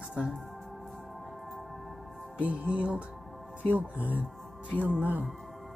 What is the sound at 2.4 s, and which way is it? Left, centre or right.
Music, centre.